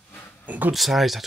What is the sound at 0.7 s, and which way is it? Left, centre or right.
Speech, centre.